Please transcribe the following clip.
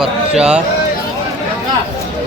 বাচ্চা।